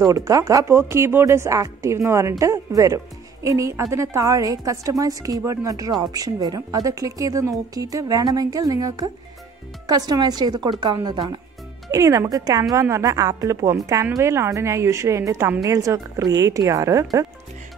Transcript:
കൊടുക്കുക. അപ്പോൾ keyboard is active എന്ന് പറഞ്ഞിട്ട് വരും. ഇനി അതിന് താഴെ കസ്റ്റമൈസ് കീബോർഡ് എന്ന് പറഞ്ഞിട്ടൊരു ഓപ്ഷൻ വരും. അത് ക്ലിക്ക് ചെയ്ത് നോക്കിയിട്ട് വേണമെങ്കിൽ നിങ്ങൾക്ക് കസ്റ്റമൈസ് ചെയ്ത് കൊടുക്കാവുന്നതാണ്. ഇനി നമുക്ക് കാൻവ എന്ന് പറഞ്ഞ ആപ്പിൽ പോകാം. കാൻവയിലാണ് ഞാൻ യൂഷ്വലി എന്റെ തംബ്നെയിൽസൊക്കെ ക്രിയേറ്റ് ചെയ്യാറ്.